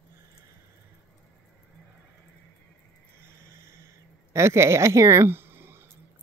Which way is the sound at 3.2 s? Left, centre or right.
Right.